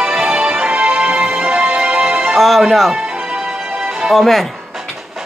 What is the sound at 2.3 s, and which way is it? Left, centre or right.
Speech, centre.